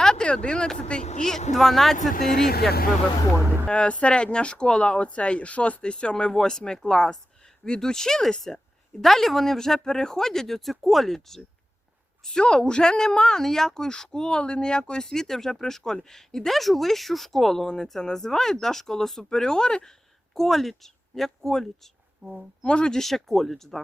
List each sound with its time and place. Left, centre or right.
0.0 s a woman's voice: centre
3.7 s a woman's voice: left
20.3 s a woman's voice: centre
22.2 s a woman's voice: centre
22.6 s speech: centre
23.0 s speech: centre